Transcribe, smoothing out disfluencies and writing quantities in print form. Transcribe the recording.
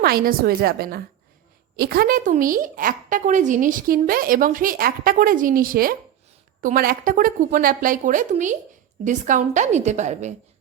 Minus হয়ে যাবে না। এখানে তুমি একটা করে জিনিস কিনবে এবং সেই একটা করে জিনিসে তোমার একটা করে কুপন অ্যাপ্লাই করে তুমি ডিসকাউন্টটা নিতে পারবে।